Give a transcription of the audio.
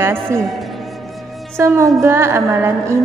Kasih. Semoga amalan ini.